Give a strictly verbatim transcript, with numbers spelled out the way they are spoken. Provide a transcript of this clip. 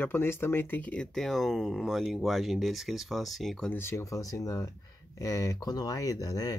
Japonês também tem, que- tem um- uma linguagem deles que eles falam assim, quando eles chegam, falam assim na é, Konoaida, né?